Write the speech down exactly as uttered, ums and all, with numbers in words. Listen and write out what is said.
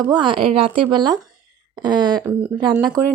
রাতের বেলা রান্না করে।